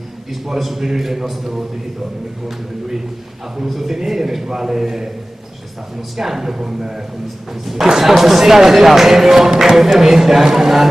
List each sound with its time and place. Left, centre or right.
0.3 s speech: centre
3.6 s speech: centre
6.1 s speech: centre
7.6 s speech: centre